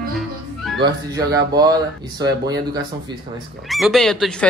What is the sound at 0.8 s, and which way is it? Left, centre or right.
Speech, centre.